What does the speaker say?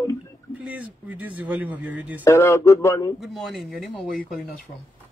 Please reduce the volume of your radio set. Hello, good morning. Good morning. Your name and where are you calling us from?